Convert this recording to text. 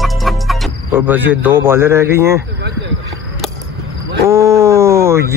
और बस ये दो बॉलें रह गई हैं। ओ।